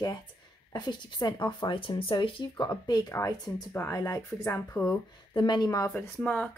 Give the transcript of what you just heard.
Get a 50% off item. So if you've got a big item to buy, like for example the Many Marvellous